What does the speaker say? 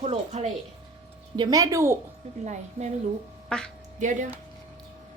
โลกพะเล เดี๋ยวแม่ดุ ไม่เป็นไร แม่ไม่รู้ ปะ เดี๋ยวเดี๋ยว